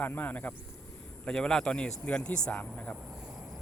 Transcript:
านมานะครับ ระยะเวลาตอนนี้เดือนที่ 3 นะครับ